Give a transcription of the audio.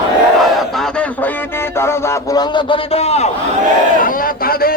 আল্লাহ, তাদের শহীদি দরজা বুলন্দ করে দাও। আল্লাহ, তাদের।